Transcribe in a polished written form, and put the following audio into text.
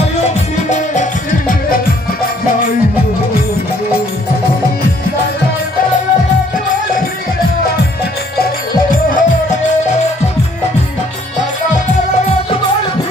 ফিরে ফিরে যাইও।